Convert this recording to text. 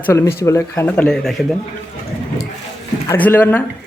চলে মিষ্টি বলে খায় না, তাহলে রেখে দেন। আর কিছু নেবেন না?